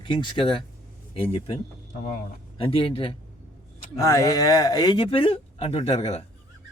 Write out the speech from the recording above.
Kings కదా. ఏం చెప్పాను? తమోగుణం. అంటే ఏంట్రా? ఏం చెప్పారు అంటుంటారు కదా.